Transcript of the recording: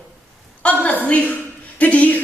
Одна з них під'їхала.